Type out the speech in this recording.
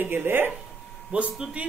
গেলে বস্তুটি।